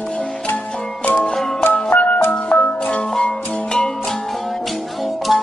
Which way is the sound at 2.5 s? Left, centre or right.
Left.